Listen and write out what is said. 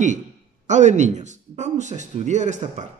Aquí, a ver niños, vamos a estudiar esta parte.